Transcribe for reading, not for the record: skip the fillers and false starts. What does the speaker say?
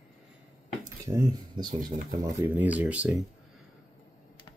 Okay, this one's going to come off even easier, see?